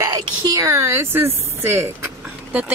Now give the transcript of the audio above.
Back here, this is sick. The